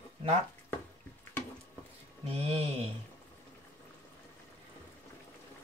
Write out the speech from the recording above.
นะ นี่